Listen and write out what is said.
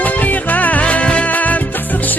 Wenni ɣam texseɣ.